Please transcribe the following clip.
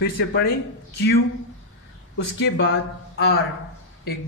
फिर से पढ़ें Q, उसके बाद R। एक।